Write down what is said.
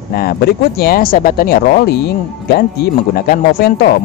Nah, berikutnya sahabat tani rolling ganti menggunakan Movento.